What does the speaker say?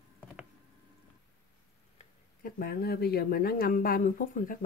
Các bạn ơi, bây giờ mình nó ngâm 30 phút rồi các bạn.